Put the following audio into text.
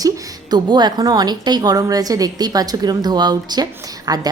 তবুও এখনও অনেকটাই গরম রয়েছে, দেখতেই পাচ্ছ কিরম ধোয়া উঠছে। আর।